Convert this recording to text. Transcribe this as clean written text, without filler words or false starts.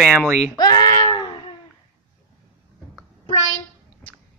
Family. Ah! Brian.